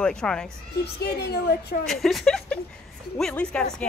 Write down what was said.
Electronics. Keep scanning electronics. We at least got to scan.